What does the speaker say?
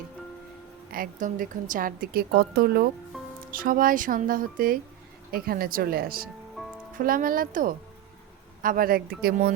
একদম দেখুন চারদিকে কত লোক, সবাই সন্ধ্যা হতেই এখানে চলে আসে। খোলামেলা তো, আবার একদিকে মন।